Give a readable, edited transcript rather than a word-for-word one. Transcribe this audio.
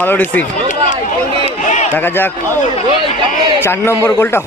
ভালো রিসিভ, দেখা যাক 4 নম্বর গোলটা।